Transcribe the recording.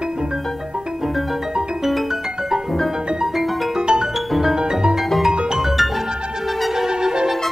(no speech)